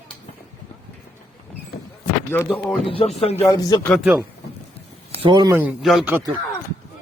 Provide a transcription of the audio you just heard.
Ya da oynayacaksan gel bize katıl. Sormayın, gel katıl.